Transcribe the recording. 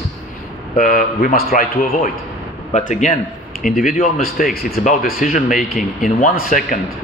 We must try to avoid. But again, individual mistakes, it's about decision making in 1 second.